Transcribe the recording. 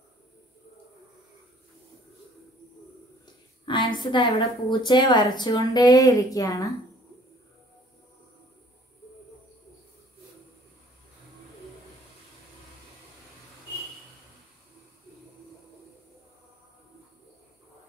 ആൻസിത ഇവിടെ പൂച്ചയെ വരച്ചുകൊണ്ടേയിരിക്കുകയാണ്.